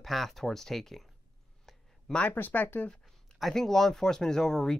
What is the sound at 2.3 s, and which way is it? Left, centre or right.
Speech, left.